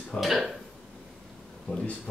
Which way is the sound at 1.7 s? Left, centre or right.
Left.